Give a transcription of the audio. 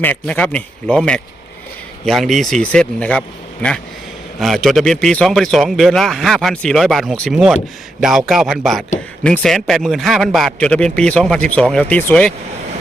แม็กนะครับนี่ล้อแม็ก ยางดี4เส้นนะครับนะ จดทะเบียนปี 2012 เดือนละ 5,400 บาท 60 งวด ดาว 9,000 บาท 185,000 บาท จดทะเบียนปี 2012 LT สวย